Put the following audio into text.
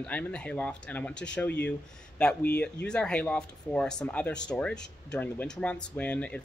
I'm in the hayloft, and I want to show you that we use our hayloft for some other storage during the winter months when it's